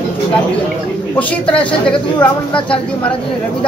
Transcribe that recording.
स्वीकार किया। उसी तरह से जगतगुरु रामानंदाचार्य जी महाराज ने रविदास।